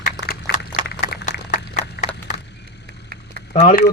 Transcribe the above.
તાળીઓ.